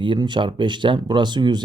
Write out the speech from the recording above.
20 çarpı 5'ten burası 100.